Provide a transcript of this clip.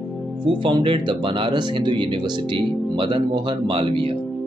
Who founded the Banaras Hindu University? Madan Mohan Malviya.